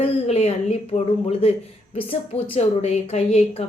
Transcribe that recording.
விறகுகளை அள்ளி போடும் பொழுது விஷப்பூச்சி அவருடைய கையை.